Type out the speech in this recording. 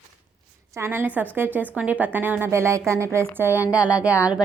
ఛానల్ని సబ్స్క్రైబ్ చేసుకోండి, పక్కనే ఉన్న బెల్ ఐకాన్ని ప్రెస్ చేయండి. అలాగే ఆల్.